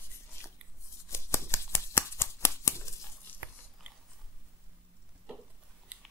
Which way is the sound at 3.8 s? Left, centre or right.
Centre.